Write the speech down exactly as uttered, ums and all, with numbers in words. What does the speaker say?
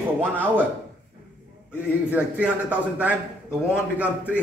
For one hour. If you like three hundred thousand times, the one become three.